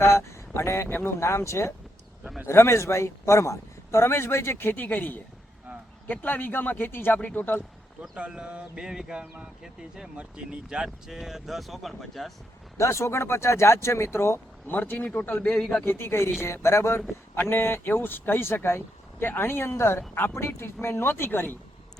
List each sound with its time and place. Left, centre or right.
0.0 s speech: left
0.9 s speech: left
1.2 s a man's voice: left
8.1 s speech: centre
12.7 s a man's voice: left
14.7 s speech: left
15.8 s a man's voice: left
17.3 s speech: left